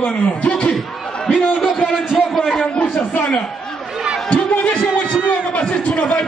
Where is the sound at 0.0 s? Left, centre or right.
Left.